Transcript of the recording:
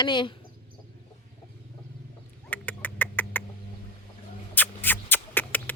นี่